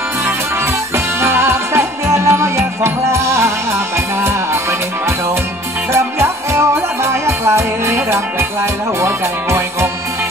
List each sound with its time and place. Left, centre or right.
0.9 s music: right